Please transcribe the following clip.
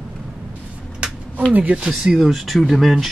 Only get to see those two dimensions.